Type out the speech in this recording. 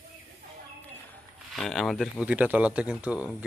আমাদের প্রতিটা তলাতে কিন্তু।